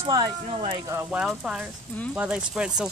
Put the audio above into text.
Why, you know, like wildfires, why they spread so